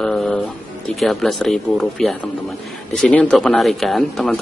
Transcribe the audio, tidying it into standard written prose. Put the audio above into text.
Rp13.000 teman-teman. Di sini untuk penarikan teman-teman.